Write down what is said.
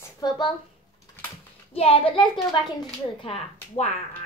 Football? Yeah, but let's go back into the car. Wow.